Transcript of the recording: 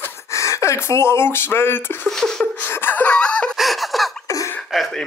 Ik voel ook zweet. Echt.